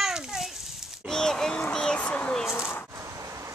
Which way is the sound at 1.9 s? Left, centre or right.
Left.